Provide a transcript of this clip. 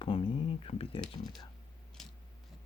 폼이 준비되어집니다.